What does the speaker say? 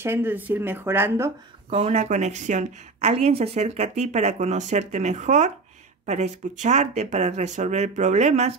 Es decir, mejorando con una conexión. Alguien se acerca a ti para conocerte mejor, para escucharte, para resolver problemas.